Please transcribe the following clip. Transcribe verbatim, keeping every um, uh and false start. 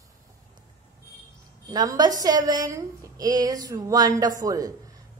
Number seven is wonderful.